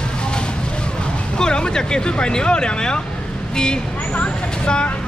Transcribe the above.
个人欲食鸡腿排纽奥良的哦，2、3。